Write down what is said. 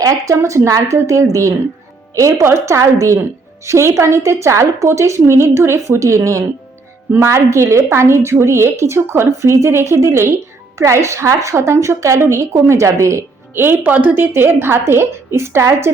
1 চামচ নারকেল তেল দিন। এরপর চাল দিন। সেই পানিতে চাল 25 মিনিট ধরে ফুটিয়ে নিন। মার গেলে পানি ঝরিয়ে কিছুক্ষণ ফ্রিজে রেখে দিলেই প্রায় 60% ক্যালোরি কমে যাবে। এই পদ্ধতিতে ভাতে স্টার্চের